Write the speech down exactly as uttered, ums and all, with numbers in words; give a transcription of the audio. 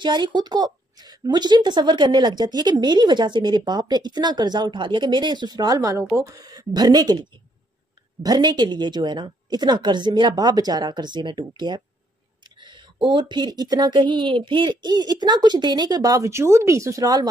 बेचारी खुद को मुजरिम तसव्वुर करने लग जाती है कि मेरी वजह से मेरे बाप ने इतना कर्जा उठा लिया कि मेरे ससुराल वालों को भरने के लिए भरने के लिए जो है ना इतना कर्जे, मेरा बाप बेचारा कर्जे में डूब गया है। और फिर इतना कहीं फिर इतना कुछ देने के बावजूद भी ससुराल।